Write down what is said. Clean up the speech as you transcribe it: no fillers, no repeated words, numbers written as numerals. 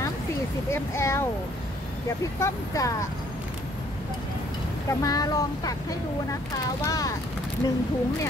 ำ40 ml เดี๋ยวพี่ก้อมจะ มาลองตักให้ดูนะคะว่า1ถุงเนี่ย